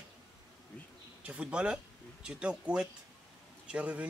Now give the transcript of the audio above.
Oui. Tu es footballeur? Oui. Tu étais au Koweït. Tu es revenu.